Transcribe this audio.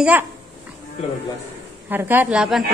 Ya. 18. Harga 18.